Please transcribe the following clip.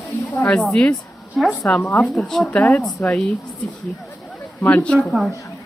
А здесь сам автор читает свои стихи мальчику.